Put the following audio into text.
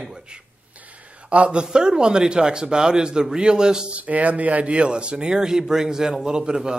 The third one that he talks about is the realists and the idealists. And here he brings in a little bit of